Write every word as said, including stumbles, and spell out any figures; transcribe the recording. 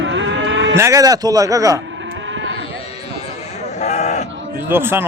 Nə qədər ət olar qaqa? yüz doxsan.